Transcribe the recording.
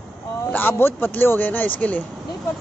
और आप बहुत पतले हो गए ना इसके लिए। नहीं।